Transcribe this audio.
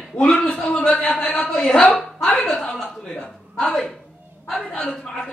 ውሉድ ምስ ጠፍኡ መፅያ እንታይ ኢላቶ? ይኸው ኣበይ ኣሎ እቲ ኣምላኽ ትብሎ ኢላቶ። ኣበይ ደኣ ኣሎ እቲ መዓልቲ?